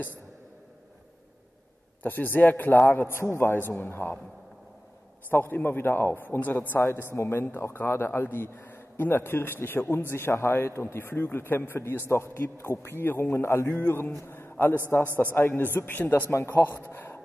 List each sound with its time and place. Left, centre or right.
2.0 s a man's voice: left
3.5 s speech: left
5.3 s speech: left
12.7 s a man's voice: left
13.8 s a man's voice: left